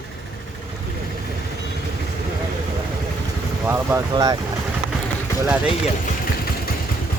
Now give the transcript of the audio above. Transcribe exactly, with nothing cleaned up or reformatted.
વાળ બાળ થોડા ઓલા થઈ ગયા.